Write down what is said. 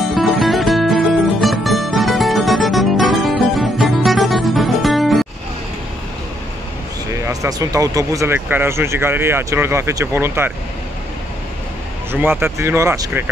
Și astea sunt autobuzele care ajung în galeria celor de la FC Voluntari. Jumătate din oraș, cred că.